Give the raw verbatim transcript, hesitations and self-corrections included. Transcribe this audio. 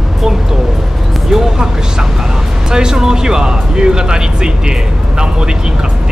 本島よんはくしたんかな。最初の日は夕方に着いて何もできんかって。